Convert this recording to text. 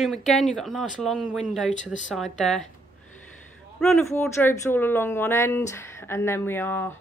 Again, you've got a nice long window to the side there. Run of wardrobes all along one end, and then we are